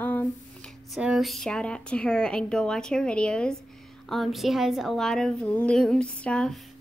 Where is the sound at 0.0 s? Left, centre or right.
Centre.